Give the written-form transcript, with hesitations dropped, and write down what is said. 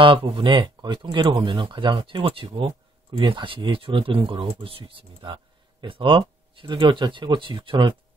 부분에 거의 통계를 보면은 가장 최고치고 그 위엔 다시 줄어드는 거로 볼 수 있습니다. 그래서 7개월차 최고치 6,000원.